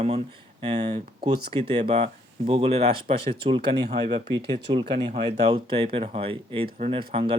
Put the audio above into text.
যেমন কুঁচকিতে বা বগলের আশপাশে চুলকানি হয় বা পিঠে চুলকানি হয়, দাউদ টাইপের হয়, এই ধরনের ফাঙ্গাল।